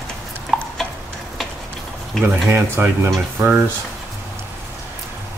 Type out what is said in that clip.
I'm going to hand tighten them at first.